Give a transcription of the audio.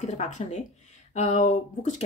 की तरफ एक्शन ले। वो कुछ।